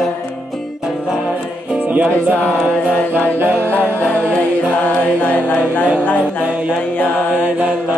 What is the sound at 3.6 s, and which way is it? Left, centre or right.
Music, left.